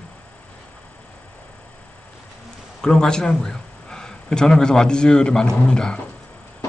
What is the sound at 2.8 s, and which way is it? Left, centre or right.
Speech, centre.